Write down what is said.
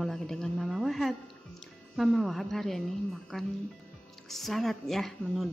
Lagi dengan Mama Wahab. Mama Wahab hari ini makan salad ya, menu.